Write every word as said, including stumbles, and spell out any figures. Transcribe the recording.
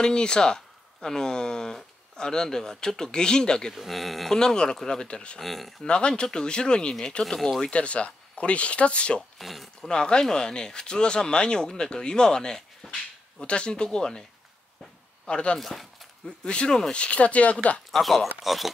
りにさ、あのー、あれなんだよ、ちょっと下品だけど、うん、こんなのから比べたらさ、うん、中にちょっと後ろにね、ちょっとこう置いたらさ、これ引き立つでしょ。うん、この赤いのはね、普通はさ、前に置くんだけど、今はね、私のとこはね、あれなんだ、後ろの引き立て役だ、赤は。あ、そう。